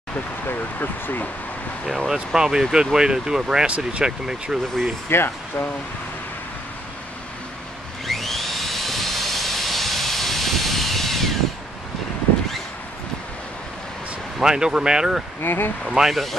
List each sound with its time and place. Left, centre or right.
0.5 s speech: left
1.9 s speech: centre
3.6 s speech: right
4.0 s speech: centre
5.1 s speech: left
8.1 s vehicle: centre
14.4 s speech: centre
15.4 s speech: left
15.8 s speech: centre